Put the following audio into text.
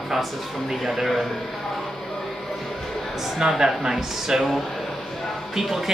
Process from the other, and it's not that nice. So people